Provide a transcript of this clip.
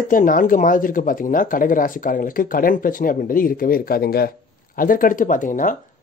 அடுத்த 4 மாதத்திற்கு பார்த்தீங்கன்னா கடக ராசிக்காரங்களுக்கு கடன் பிரச்சனை அப்படின்றது இருக்கவே இருக்காதுங்க. அதற்கடுத்து பார்த்தீங்கன்னா